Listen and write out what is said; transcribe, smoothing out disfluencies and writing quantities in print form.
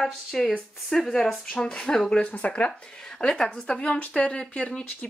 Patrzcie, jest syf, zaraz sprzątnę, w ogóle jest masakra. Ale tak, zostawiłam 4 pierniczki.